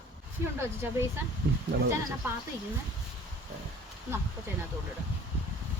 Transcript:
ഉണ്ടോ ചേച്ചാ ബേസൻ? അച്ഛൻ എന്നാ പാത്തിരിക്കുന്നത്? എന്നാ കൊച്ചതിനകത്ത് കൊണ്ടിടാം.